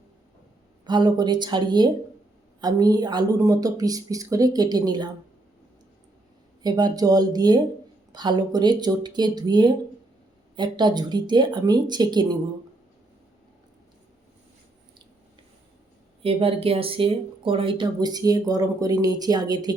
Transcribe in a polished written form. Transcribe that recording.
ভালো করে ছাড়িয়ে আমি আলুর মতো পিস পিস করে কেটে নিলাম। এবার জল দিয়ে ভালো করে চটকে ধুয়ে একটা ঝুড়িতে আমি ছেঁকে নিব। এবার গ্যাসে কড়াইটা বসিয়ে গরম করে নিয়েছি আগে থেকে।